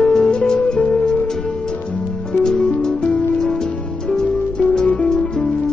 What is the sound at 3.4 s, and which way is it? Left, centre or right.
Music, centre.